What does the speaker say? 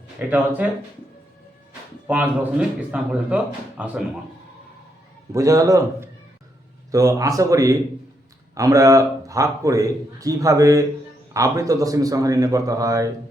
এটা হচ্ছে 5 দশমিক স্থান পর্যন্ত আসন্ন মান। বোঝা গেল? তো আশা করি আমরা ভাগ করে কিভাবে আবৃত দশমিক সংখ্যা নির্ণয় করতে হয়।